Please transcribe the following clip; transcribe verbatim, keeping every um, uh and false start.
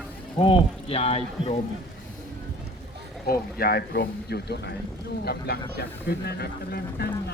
โคกยายพรม โคกยายพรมอยู่ตรงไหนกำลังจะขึ้นครับ กำลังตั้ง